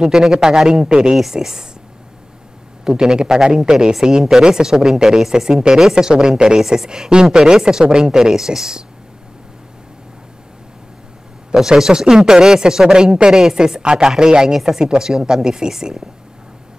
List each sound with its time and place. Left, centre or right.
0.0 s speech: centre
2.8 s a woman's voice: centre
11.5 s speech: centre